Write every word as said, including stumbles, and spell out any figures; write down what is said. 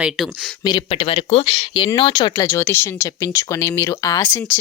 Five two. మీరు ఇప్పటి వరకు ఎన్నో చోట్ల జ్యోతిష్యం చెప్పించుకొని మీరు ఆశించిన.